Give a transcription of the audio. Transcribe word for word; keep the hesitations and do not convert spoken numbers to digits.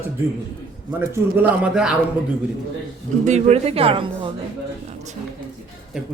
দুই ভরি, মানে চুরগুলো আমাদের আরম্ভ দুই ভরি থেকে। দুই ভরি থেকে আরম্ভ হবে। আচ্ছা। একুশ।